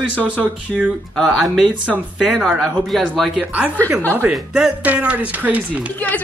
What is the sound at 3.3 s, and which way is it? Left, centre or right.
Speech, centre.